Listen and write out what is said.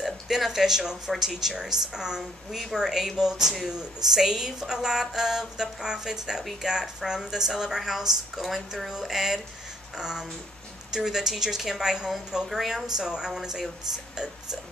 Beneficial for teachers. We were able to save a lot of the profits that we got from the sale of our house going through ED, through the Teachers Can Buy Home program. So I want to say it's